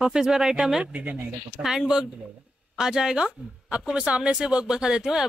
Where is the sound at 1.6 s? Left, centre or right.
Centre.